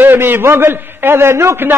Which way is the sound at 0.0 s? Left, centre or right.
Right.